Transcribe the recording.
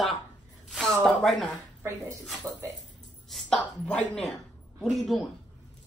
Stop. Stop right now. Bring that shit the fuck back. Stop right now. What are you doing?